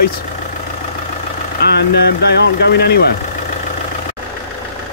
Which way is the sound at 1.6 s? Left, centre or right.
Left.